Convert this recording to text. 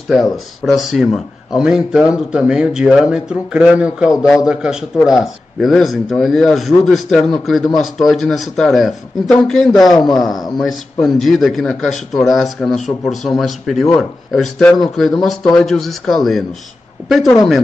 Costelas para cima, aumentando também o diâmetro crânio-caudal da caixa torácica. Beleza? Então ele ajuda o esternocleidomastoide nessa tarefa. Então quem dá uma expandida aqui na caixa torácica, na sua porção mais superior, é o esternocleidomastoide e os escalenos. O peitoral